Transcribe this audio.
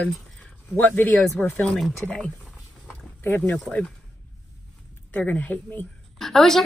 What videos we're filming today. They have no clue. They're gonna hate me. I wish I